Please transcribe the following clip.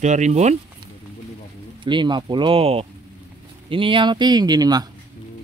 Rimbun 50. Ini yang tinggi nih mah.